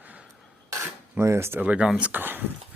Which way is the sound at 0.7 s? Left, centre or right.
Right.